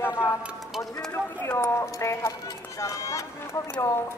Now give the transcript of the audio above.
山56秒08、35秒。